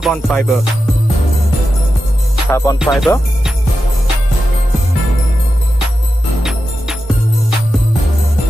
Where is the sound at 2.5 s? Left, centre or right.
Centre.